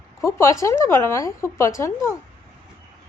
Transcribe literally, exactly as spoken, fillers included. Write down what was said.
খুব পছন্দ বলো মাকে, খুব পছন্দ।